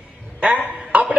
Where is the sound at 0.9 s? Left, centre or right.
Right.